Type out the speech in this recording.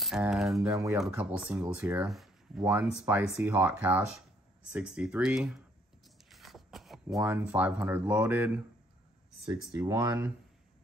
And then we have a couple singles here. One spicy hot cash, 63. One 500 loaded, 61.